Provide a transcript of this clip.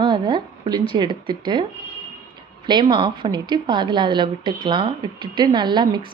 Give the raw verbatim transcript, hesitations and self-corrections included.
அதை புழிஞ்சு எடுத்துட்டு ஃப்ளேமை ஆஃப் பண்ணிவிட்டு இப்போ அதில் அதில் விட்டுக்கலாம். விட்டுட்டு நல்லா மிக்ஸ்.